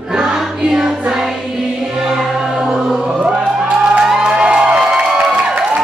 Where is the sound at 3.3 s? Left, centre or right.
Right.